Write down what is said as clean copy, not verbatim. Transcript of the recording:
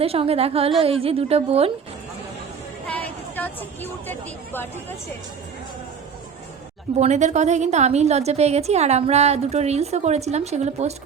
সঙ্গে দেখা হলো, এই যে দুটো বোন। হ্যাঁ, এটা হচ্ছে কিউটের ডিব্বা, ঠিক আছে। বোনেদের কথায় কিন্তু আমি লজ্জা পেয়ে গেছি। আর আমরা দুটো রিলসও করেছিলাম, সেগুলো পোস্ট।